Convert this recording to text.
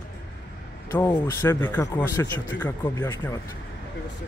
To u sebi kako osjećate, kako objašnjavate?